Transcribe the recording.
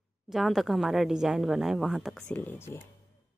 जहाँ तक हमारा डिज़ाइन बना है वहाँ तक सिल लीजिए।